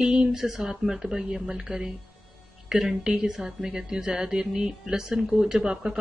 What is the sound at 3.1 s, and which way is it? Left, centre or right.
Speech, centre.